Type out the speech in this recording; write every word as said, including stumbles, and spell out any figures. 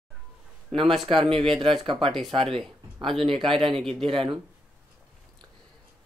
नमस्कार, मी वेदराज कपाटे सार्वे. अजून एक अहिराणी गीत दिरानू.